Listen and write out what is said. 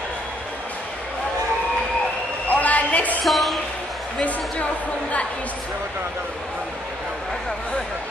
Alright, next song, Messenger from the East.